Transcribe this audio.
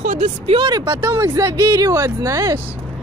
Походу спер и потом их заберет, знаешь.